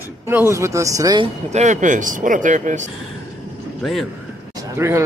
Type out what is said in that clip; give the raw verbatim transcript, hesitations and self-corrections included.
You know who's with us today? The therapist. What up, therapist? Bam. three hundred.